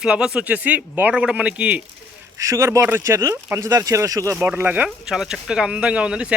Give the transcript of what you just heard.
Flowers వచ్చేసి border కూడా మనకి షుగర్ బార్డర్ ఇచ్చారు, పంచదార చీర షుగర్ బార్డర్ లాగా చాలా చక్కగా అందంగా ఉందండి.